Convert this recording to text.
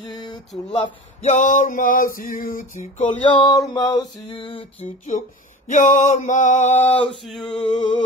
You to laugh, your mouth you to call, your mouth you to joke, your mouth you.